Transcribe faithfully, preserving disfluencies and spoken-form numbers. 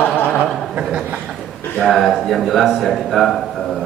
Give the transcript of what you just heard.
Ya, yang jelas ya kita.